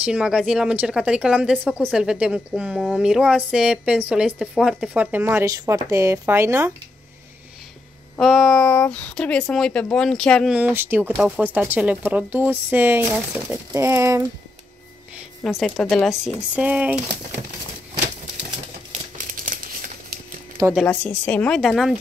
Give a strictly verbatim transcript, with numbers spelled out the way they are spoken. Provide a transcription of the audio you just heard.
Și în magazin l-am încercat, adică l-am desfăcut să-l vedem cum miroase. Pensula este foarte, foarte mare și foarte faină. Uh, trebuie să mă uit pe bon, chiar nu știu cât au fost acele produse. Ia să vedem. Nu, asta e tot de la Sinsay. Tot de la Sinsay, măi, dar n-am